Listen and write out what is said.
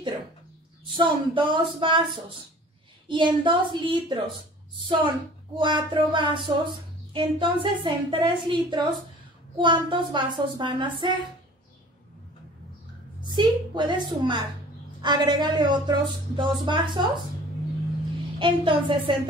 Son 2 vasos y en 2 litros son 4 vasos. Entonces en 3 litros, ¿cuántos vasos van a ser? Sí, puedes sumar. Agrégale otros 2 vasos. Entonces en